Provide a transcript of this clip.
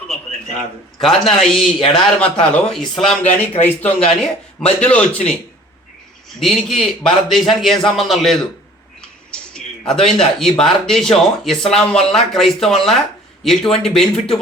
గొప్పదండి. కాదు. కాదు నాన్న, ఈ ఎడారి మతాలు ఇస్లాం కానీ క్రైస్తవం కానీ మధ్యలో వచ్చినాయి. దీనికి భారతదేశానికి ఏం సంబంధం లేదు. అర్థమైందా? ఈ భారతదేశం ఇస్లాం వలన క్రైస్తవం వలన ఎటువంటి బెనిఫిట్.